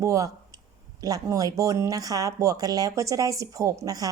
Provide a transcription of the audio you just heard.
บวก หลักหน่วยบนนะคะ บวกกันแล้วก็จะได้ 16 นะคะ